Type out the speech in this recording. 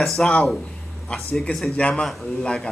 Asao, así es que se llama la